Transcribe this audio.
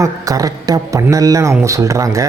கரெக்டாக பண்ணலன்னு அவங்க சொல்கிறாங்க.